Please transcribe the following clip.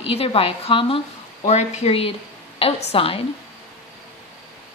Either by a comma or a period outside.